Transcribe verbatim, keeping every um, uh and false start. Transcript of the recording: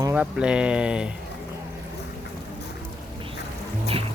ลับแล